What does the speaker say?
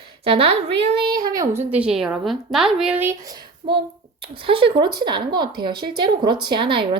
자, not really 하면 무슨 뜻이에요, 여러분? Not really, 뭐 사실 그렇진 않은 것 같아요. 실제로 그렇지 않아요. 이런.